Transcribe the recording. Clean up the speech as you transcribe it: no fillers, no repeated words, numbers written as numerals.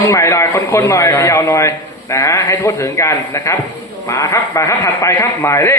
ใหม่หน่อยคนๆหน่อยเขย่าหน่อยนะฮะให้ทั่วถึงกันนะครับมาครับมาครับถัดไปครับหมายเล